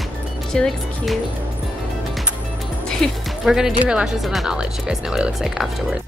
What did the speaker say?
She looks cute. We're gonna do her lashes and then I'll let you guys know what it looks like afterwards.